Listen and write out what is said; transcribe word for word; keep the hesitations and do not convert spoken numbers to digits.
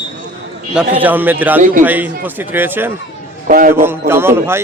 নাফিজ আহমেদ রাজু ভাই উপস্থিত রয়েছেন এবং জামাল ভাই।